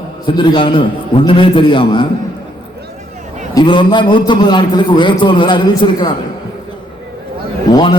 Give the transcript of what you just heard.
செஞ்சிருக்காங்கன்னு ஒண்ணுமே தெரியாம இவர் வந்தா 150 நாட்களுக்கு உயர்த்துவோம் அறிவிச்சிருக்கிறார். ஓனர்.